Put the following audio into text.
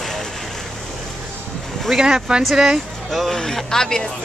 Are we gonna have fun today? Oh, yeah. Obvious.